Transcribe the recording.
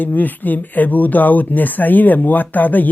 Müslim, Ebu Davud, Nesai ve Muvatta'da.